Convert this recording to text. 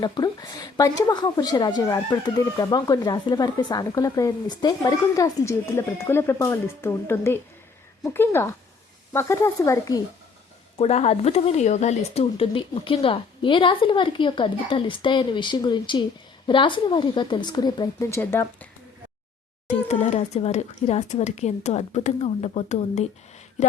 ఉన్నప్పుడు పంచమహాపురుష రాజ్యం ఏర్పడుతుంది. దీని ప్రభావం కొన్ని రాశుల వారిపై సానుకూల ప్రేరణ ఇస్తే మరికొన్ని రాశుల జీవితంలో ప్రతికూల ప్రభావాలు ఇస్తూ ఉంటుంది. ముఖ్యంగా మకర రాశి వారికి కూడా అద్భుతమైన యోగాలు ఇస్తూ ఉంటుంది. ముఖ్యంగా ఏ రాశుల వారికి యొక్క అద్భుతాలు ఇస్తాయనే విషయం గురించి రాశుల వారీగా తెలుసుకునే ప్రయత్నం చేద్దాం. తులారాశి వారు, ఈ రాశి వారికి ఎంతో అద్భుతంగా ఉండబోతూ ఉంది. ఈ